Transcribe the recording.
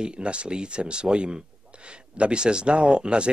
Nas licem svojim, da bi se znao na zemlji.